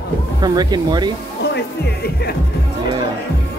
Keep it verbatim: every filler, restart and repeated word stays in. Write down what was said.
From Rick and Morty? Oh, I see it. Yeah. Yeah.